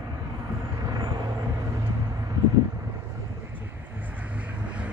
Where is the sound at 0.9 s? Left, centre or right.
Right.